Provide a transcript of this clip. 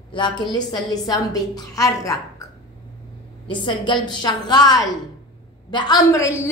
لكن لسه اللسان بيتحرك، لسه القلب شغال بأمر الله.